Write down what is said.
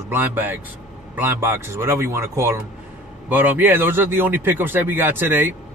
Blind bags, blind boxes, whatever you want to call them. But yeah, those are the only pickups that we got today.